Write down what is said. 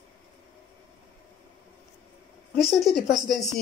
Recently, the presidency